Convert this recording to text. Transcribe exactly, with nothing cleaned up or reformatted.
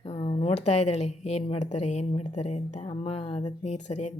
ನೋಡ್ತಾ ಇದ್ದಾಳೆ, ಏನು ಮಾಡ್ತಾರೆ ಏನು ಮಾಡ್ತಾರೆ ಅಂತ. ಅಮ್ಮ ಅದಕ್ಕೆ ನೀರು ಸರಿಯಾಗಿ.